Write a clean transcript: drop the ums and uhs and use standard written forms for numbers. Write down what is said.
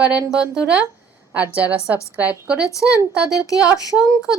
পারেন বন্ধুরা। আর যারা সাবস্ক্রাইব করেছেন তাদেরকে অসংখ্য।